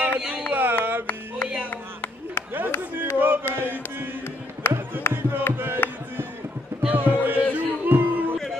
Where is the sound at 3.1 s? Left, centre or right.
Right.